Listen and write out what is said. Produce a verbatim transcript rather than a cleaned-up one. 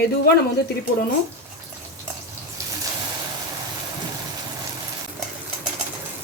மெதுவாக நம்ம வந்து திருப்பி விடணும்.